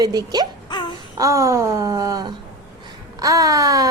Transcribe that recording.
এদিকে। আ আ।